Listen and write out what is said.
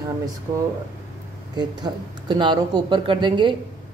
हम इसको किनारों को ऊपर कर देंगे।